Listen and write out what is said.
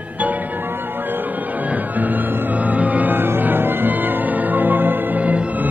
(no speech)